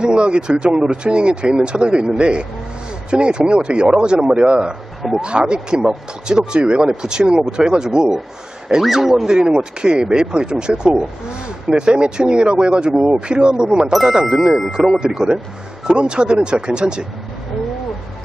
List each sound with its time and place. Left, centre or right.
0.0 s speech: right
8.9 s speech: centre
9.3 s speech: right